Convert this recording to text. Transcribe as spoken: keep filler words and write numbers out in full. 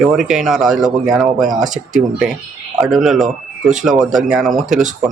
ఎవరికైనా రాజులకు జ్ఞానముపై ఆసక్తి ఉంటే అడవులలో ఋషుల వద్ద జ్ఞానము తెలుసుకొను.